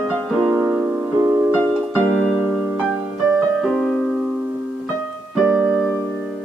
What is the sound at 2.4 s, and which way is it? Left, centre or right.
Music, centre.